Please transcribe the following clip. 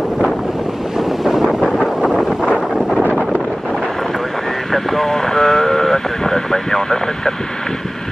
Autorisé 14, atterrissage, Réunion 974.